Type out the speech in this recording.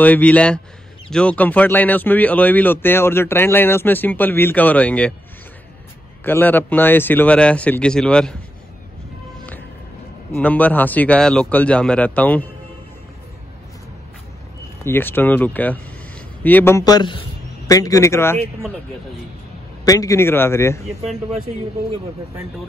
Alloy wheel है। जो comfort line है उसमें भी अलॉय व्हील होते हैं और जो ट्रेंड लाइन है उसमें simple wheel cover होंगे। कलर अपना ये सिल्वर है, silkie silver. Number Hansi का है, लोकल जहाँ मैं रहता हूँ। ये एक्सटर्नल लुक है। ये बम्पर पेंट क्यों नहीं करवाया? पेंट में लग गया था जी। पेंट क्यों नहीं करवाया फिर ये? ये पेंट वैसे यूं कहोगे फिर पेंट और।